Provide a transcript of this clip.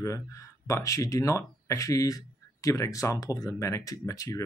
But she did not actually give an example of the magnetic material.